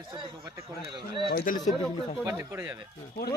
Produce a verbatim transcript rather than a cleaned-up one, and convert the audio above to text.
পঁয়তাল্লিশ চব্বিশ। ওভারটেক করে যাবে।